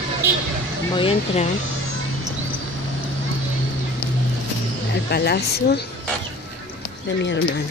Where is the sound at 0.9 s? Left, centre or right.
Left.